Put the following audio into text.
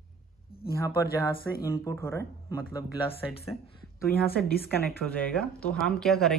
यहाँ पर जहाँ से इनपुट हो रहा है मतलब ग्लास साइड से, तो यहाँ से डिस्कनेक्ट हो जाएगा। तो हम क्या करेंगे।